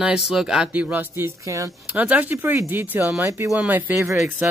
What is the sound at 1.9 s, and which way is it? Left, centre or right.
Speech, right.